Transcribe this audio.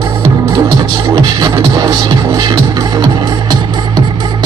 Doch jetzt, wo ich hier bin, weiß ich, wo ich hingehöre.